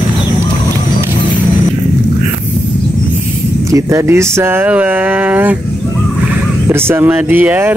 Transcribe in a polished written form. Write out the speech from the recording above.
Kita di sawah bersama dia.